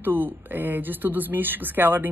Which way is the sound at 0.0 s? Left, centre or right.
Right.